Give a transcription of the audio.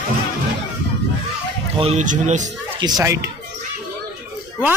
और ये झूले की साइड।